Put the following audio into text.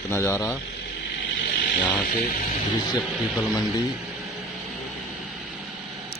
नज़ारा यहाँ से दृश्य पीपल मंडी।